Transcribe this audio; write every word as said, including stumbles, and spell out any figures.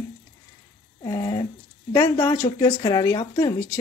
Ee, ben daha çok göz kararı yaptığım için.